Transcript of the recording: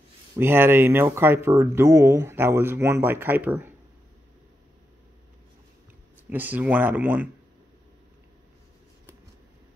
We had a Mel Kiper duel that was won by Kiper. This is 1 out of 1.